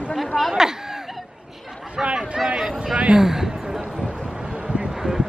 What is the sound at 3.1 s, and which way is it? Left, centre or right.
Speech, centre.